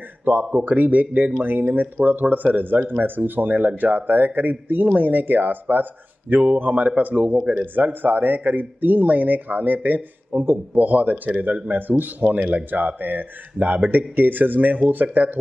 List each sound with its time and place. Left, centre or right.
0.2 s speech: right